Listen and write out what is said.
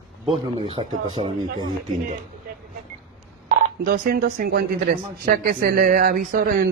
Vos no me dejaste pasar a mí, que es distinto. 253, ya que se le avisó en